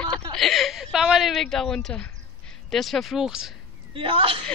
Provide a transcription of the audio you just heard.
Fahr mal den Weg da runter. Der ist verflucht. Ja.